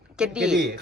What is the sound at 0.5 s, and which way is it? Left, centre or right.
Speech, right.